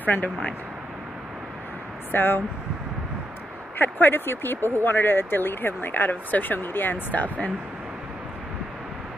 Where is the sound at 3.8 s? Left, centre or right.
Left.